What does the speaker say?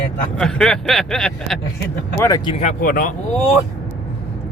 กตาย ว่าแต่กินครับโพดเนาะ โอ้ย